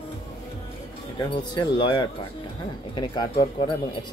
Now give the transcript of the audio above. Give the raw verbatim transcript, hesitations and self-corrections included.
এটা হচ্ছে লয়ার পার্টটা। হ্যাঁ, এখানে কাটওয়ার্ক করা এবং।